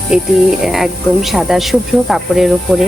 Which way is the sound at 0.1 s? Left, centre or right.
Centre.